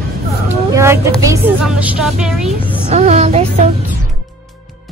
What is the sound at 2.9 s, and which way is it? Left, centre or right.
Music, right.